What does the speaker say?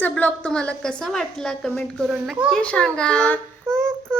Blog तुम्हाला कसा वाटला कमेंट करून नक्की सांगा.